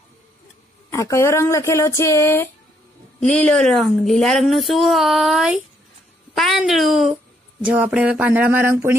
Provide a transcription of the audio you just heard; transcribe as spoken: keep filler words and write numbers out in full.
આ કયો રંગ લખેલો છે? લીલો રંગ. લીલા રંગનું શું હોય? પાંદડું. જો આપણે હવે પાંદડામાં રંગ પૂર્ણી.